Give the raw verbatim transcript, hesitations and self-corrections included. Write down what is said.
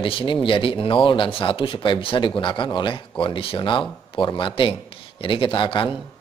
Di sini menjadi nol dan satu supaya bisa digunakan oleh conditional formatting. Jadi kita akan